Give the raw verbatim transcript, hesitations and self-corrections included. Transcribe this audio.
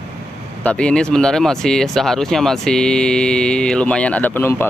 Tapi ini sebenarnya masih seharusnya masih lumayan ada penumpang.